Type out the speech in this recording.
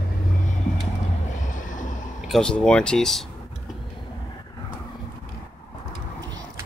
It comes with warranties.